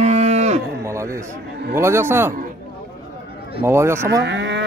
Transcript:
Молодец. Ne olacaksan? Mal alacaksan mı?